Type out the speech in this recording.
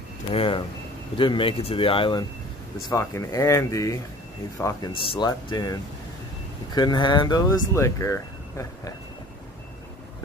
Damn, we didn't make it to the island. This fucking Andy, he fucking slept in. He couldn't handle his liquor.